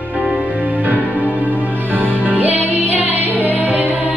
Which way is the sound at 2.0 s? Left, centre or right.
Right.